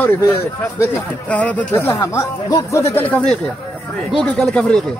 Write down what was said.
في بيت لحم. بيت لحم. جوجل قال لك افريقيا. جوجل قال لك افريقيا.